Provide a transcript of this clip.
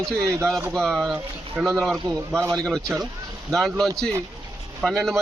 నుంచి దాదాపు ఒక 200 వరకు బాలబాలికలు వచ్చారు. దాంట్లోంచి 12.